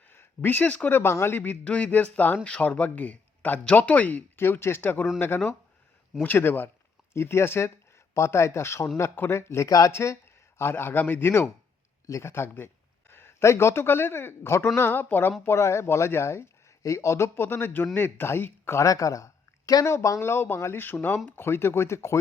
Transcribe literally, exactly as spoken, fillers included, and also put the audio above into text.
বিশেষ করে বাঙালি বিদ্রোহীদের স্থান সর্বাগ্রে, তা যতই কেউ চেষ্টা করুন না কেন মুছে দেওয়ার, ইতিহাসের পাতায় তা স্বর্ণাক্ষরে লেখা আছে আর আগামী দিনেও লেখা থাকবে। তাই গতকালের ঘটনা পরম্পরায় বলা যায়, এই অধঃপতনের জন্যে দায়ী কারা কারা, কেন বাংলা ও বাঙালির সুনাম খইতে খইতে খই।